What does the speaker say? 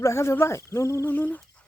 ร้อยครับเรียบร้อยนู่นนู่นนู่นนู่น